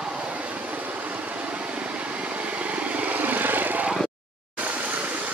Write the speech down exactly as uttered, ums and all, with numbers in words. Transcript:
(no speech)